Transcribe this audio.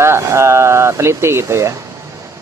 Teliti gitu ya.